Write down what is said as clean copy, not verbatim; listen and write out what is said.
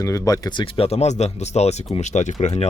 Від батька це X5 Mazda, досталась, яку ми з Штатів приганяли.